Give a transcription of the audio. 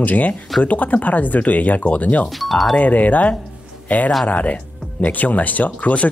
중에 그 똑같은 parasite를 또 얘기할 거거든요. RLLR, LRRL. 네, 기억나시죠? 그것을